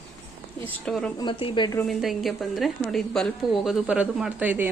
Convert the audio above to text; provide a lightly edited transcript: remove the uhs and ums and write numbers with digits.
ಈ store room ಮತ್ತು ಈ ಬೆಡ್ರೂಮಿಂದ ಹಿಂಗೆ ಬಂದರೆ ನೋಡಿ, ಇದು ಬಲ್ಪು ಹೋಗೋದು ಬರೋದು ಮಾಡ್ತಾ ಇದೆ.